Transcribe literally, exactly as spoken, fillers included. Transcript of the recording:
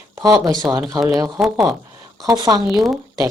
พอไปสอนเขาแล้วเขาก็เขาฟังอยู่แต่